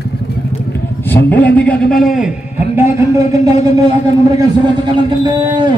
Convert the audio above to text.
9-3 kembali. Kendal kendul kendal kendul akan memberikan sebuah tekanan kendul.